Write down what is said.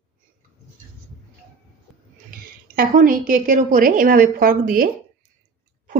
এখন এই কেকের উপরে এভাবে ফর্ক দিয়ে।